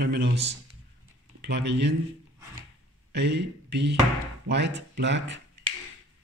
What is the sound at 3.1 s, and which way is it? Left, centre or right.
Speech, right.